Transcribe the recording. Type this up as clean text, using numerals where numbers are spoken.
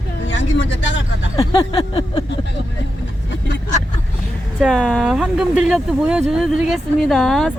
양기 먼저 따갈 거다. 자, 황금 들녘도 보여드리겠습니다.